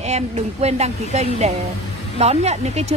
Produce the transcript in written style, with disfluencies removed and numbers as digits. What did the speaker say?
Em đừng quên đăng ký kênh để đón nhận những cái chương.